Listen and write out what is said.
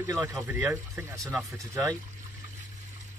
Hope you like our video. I think that's enough for today.